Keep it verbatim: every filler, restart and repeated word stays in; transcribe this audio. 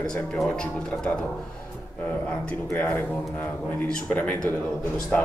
Per esempio oggi col trattato eh, antinucleare con, come dire, il superamento dello, dello